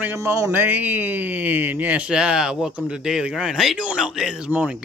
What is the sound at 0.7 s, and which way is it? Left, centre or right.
Speech, right.